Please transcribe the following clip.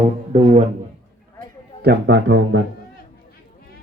ดวน จำปาทอง បាទ។